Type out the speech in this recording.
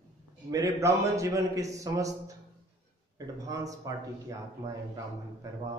मेरे ब्राह्मण जीवन के समस्त एडवांस पार्टी की आत्माएं, ब्राह्मण परिवार।